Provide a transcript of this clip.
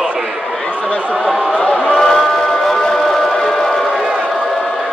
Ahí se ve súper claro.